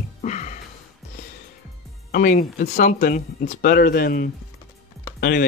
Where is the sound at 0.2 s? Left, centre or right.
Left.